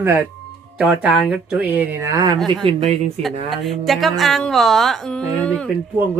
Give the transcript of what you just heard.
น่ะจอจานกับโจเอนี่นะมันจะขึ้นไปจังสี่นะ จะกำอังบ่ เออนี่เป็นพ่วง